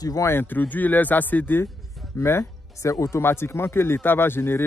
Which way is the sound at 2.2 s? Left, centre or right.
Left.